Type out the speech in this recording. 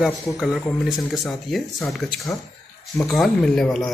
आपको colour combination के साथ ये 60 गज का मकान मिलने वाला है।